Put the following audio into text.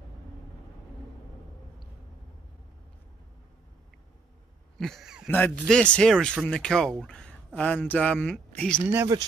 Now this here is from Nicole, and he's never